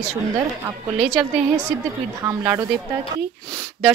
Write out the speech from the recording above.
सुंदर। आपको ले चलते हैं सिद्धपीठ धाम लाडो देवता की।